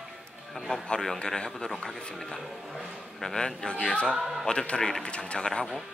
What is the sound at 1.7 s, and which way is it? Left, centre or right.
Speech, centre.